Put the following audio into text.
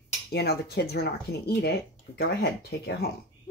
You know, the kids are not going to eat it. Go ahead, take it home.